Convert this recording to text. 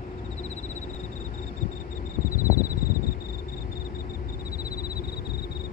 (no speech)